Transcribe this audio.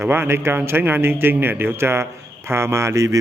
แต่ว่าในการใช้งานจริงๆเนี่ยเดี๋ยวจะพามารีวิว